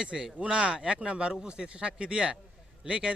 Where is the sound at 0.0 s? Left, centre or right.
Centre.